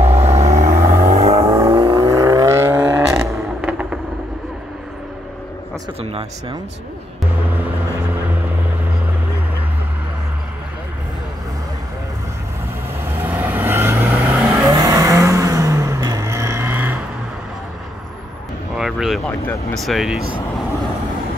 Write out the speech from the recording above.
That's got some nice sounds. Oh, I really like that Mercedes.